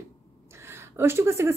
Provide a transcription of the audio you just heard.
Știu că se